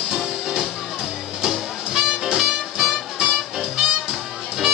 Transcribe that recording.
(no speech)